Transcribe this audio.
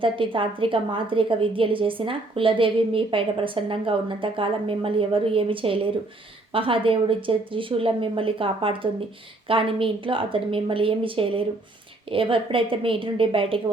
ఎంతటి తాంత్రిక మాంత్రిక విద్యలు చేసినా కులదేవి మీ పైన ప్రసన్నంగా ఉన్నంతకాలం మిమ్మల్ని ఎవరు ఏమి చేయలేరు. మహాదేవుడు ఇచ్చే త్రిశూలం మిమ్మల్ని కాపాడుతుంది. కానీ మీ ఇంట్లో అతను మిమ్మల్ని ఏమి చేయలేరు. ఎప్పుడైతే మీ ఇంటి నుండి బయటకు.